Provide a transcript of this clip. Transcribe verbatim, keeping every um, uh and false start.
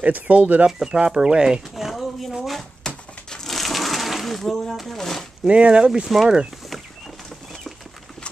It's folded up the proper way. Yeah, oh, you know what? Just roll it out that way. Yeah, that would be smarter.